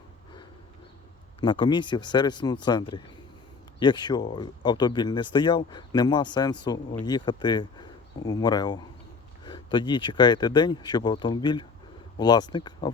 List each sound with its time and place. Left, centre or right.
1.4 s speech: centre